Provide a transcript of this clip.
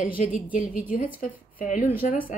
الجديد ديال الفيديوهات ففعلوا الجرس.